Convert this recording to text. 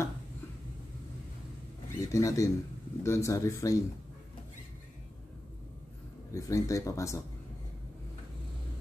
Ulitin natin doon sa refrain. Refrain tayo papasok.